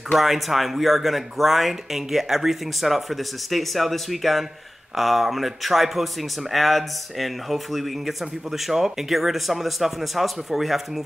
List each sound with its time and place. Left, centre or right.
0.2 s a man's voice: centre